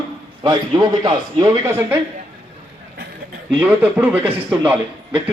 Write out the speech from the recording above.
Right. యువ వికాస్. యువ వికాస్ అంటే యువత ఎప్పుడు వికసిస్తుండాలి. వ్యక్తి.